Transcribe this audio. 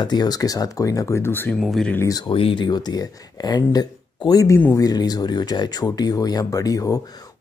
आती है उसके साथ कोई ना कोई दूसरी मूवी रिलीज़ हो ही रही होती है। एंड कोई भी मूवी रिलीज़ हो रही हो, चाहे छोटी हो या बड़ी हो,